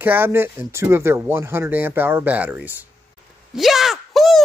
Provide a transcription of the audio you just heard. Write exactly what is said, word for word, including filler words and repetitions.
Cabinet and two of their one hundred amp hour batteries. Yahoo!